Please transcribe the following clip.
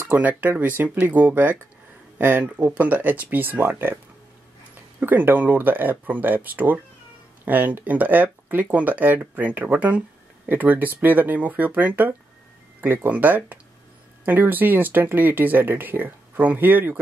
Connected, we simply go back and open the HP SmartApp. You can download the app from the App Store, and in the app click on the Add Printer button. It will display the name of your printer. Click on that and you will see instantly it is added here. From here you can